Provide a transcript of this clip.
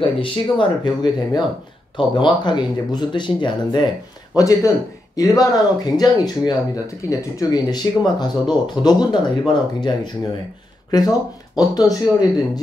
이제 시그마를 배우게 되면 더 명확하게 이제 무슨 뜻인지 아는데, 어쨌든 일반항은 굉장히 중요합니다. 특히 이제 뒤쪽에 이제 시그마 가서도 더더군다나 일반항은 굉장히 중요해. 그래서 어떤 수열이든지.